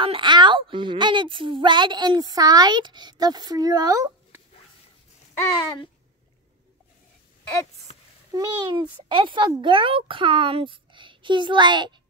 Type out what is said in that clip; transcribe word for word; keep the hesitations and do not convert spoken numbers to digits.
Out mm-hmm. and it's red inside the throat. Um, it means if a girl comes, he's like.